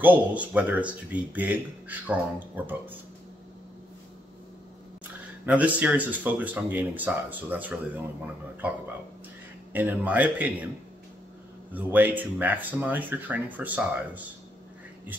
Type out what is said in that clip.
Goals, whether it's to be big, strong, or both. Now, this series is focused on gaining size, so that's really the only one I'm going to talk about. And in my opinion, the way to maximize your training for size is